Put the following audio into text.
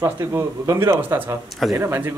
स्वास्थ्यको गम्भीर अवस्था छ होइन, मान्छेको।